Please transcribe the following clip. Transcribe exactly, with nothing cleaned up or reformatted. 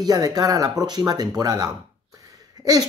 De cara a la próxima temporada. Esto